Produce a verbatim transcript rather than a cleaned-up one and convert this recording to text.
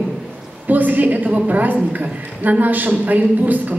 После этого праздника на нашем Оренбургском